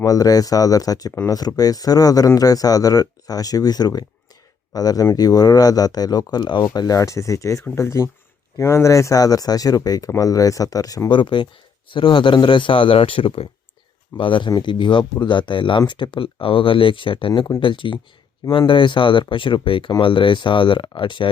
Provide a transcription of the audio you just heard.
कमाल दर आहे 6750 रुपये, सर्वसाधारण दर आहे 6620 रुपये. बाजार समिती वरोरा जात आहे लोकल, आवक आली 846 क्विंटलची. किमान दर आहे 6600 रुपये, कमाल दर आहे 7100 रुपये, सर्वसाधारण दर आहे 6800 रुपये. बाजार समिती भिवापूर जात आहे लांब स्टेपल, आवक आली 198 क्विंटलची. किमान दर आहे 6500 रुपये, कमाल दर आहे 6800.